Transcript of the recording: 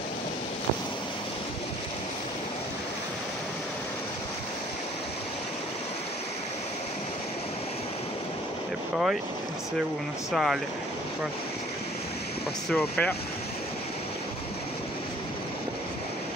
E poi se uno sale qua sopra.